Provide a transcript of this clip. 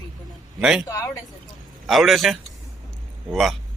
નહીં? તો આવડે છે. આવડે છે? વાહ.